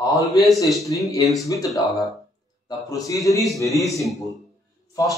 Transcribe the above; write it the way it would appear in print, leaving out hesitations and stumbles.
Always a string ends with dollar. The procedure is very simple. First